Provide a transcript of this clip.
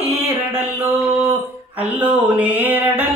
నేరడల్లో, అల్లో నేరడల్లో.